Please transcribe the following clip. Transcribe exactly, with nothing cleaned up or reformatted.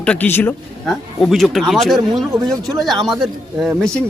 কি ছিল? হ্যাঁ? অভিযোগটা কি ছিল? আমাদের মূল অভিযোগ ছিল যে আমাদের মেশিন।